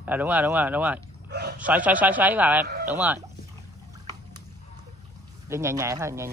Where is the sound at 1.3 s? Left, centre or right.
Right.